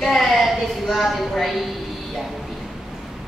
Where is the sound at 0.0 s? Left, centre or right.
Centre.